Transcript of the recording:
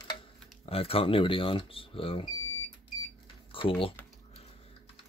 I have continuity on, so cool.